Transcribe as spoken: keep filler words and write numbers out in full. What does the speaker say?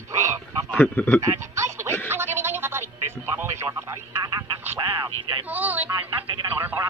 This bubble is your body. Wow, E J. I'm not taking an order for a